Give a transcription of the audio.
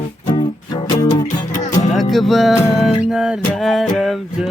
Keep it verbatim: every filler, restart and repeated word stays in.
Wala ka bang nararamdaman?